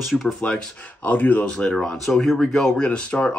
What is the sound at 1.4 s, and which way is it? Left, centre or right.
Speech, centre.